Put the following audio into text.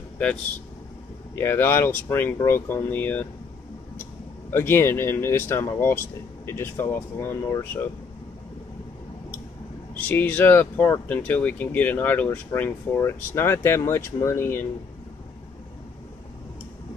That's, yeah, the idle spring broke on the, again, and this time I lost it. It just fell off the lawnmower, so she's parked until we can get an idler spring for it. It's not that much money, and